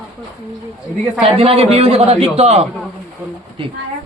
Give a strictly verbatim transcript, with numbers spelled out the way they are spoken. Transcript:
চার দিন আগে বিয়ে হয়েছে, কথা ঠিক তো? ঠিক।